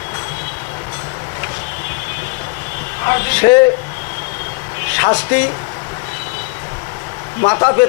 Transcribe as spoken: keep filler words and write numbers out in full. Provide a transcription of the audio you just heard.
সে শাস্তি মাথা।